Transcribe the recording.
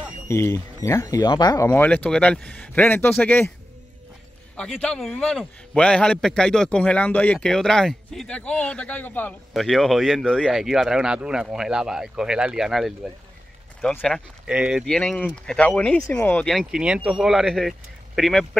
Y nada, y vamos para allá, vamos a ver esto qué tal. Rene, entonces, ¿qué? Aquí estamos, mi hermano. Voy a dejar el pescadito descongelando ahí, el que yo traje. Si te cojo, te caigo palo. Los llevo jodiendo días, aquí iba a traer una tuna congelada para descongelar y ganar el duelo. Entonces, nada, tienen, está buenísimo, tienen $500 de primer premio.